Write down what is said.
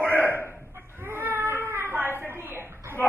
Varför det?